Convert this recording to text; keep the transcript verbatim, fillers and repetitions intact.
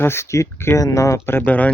Час тільки на прибирання.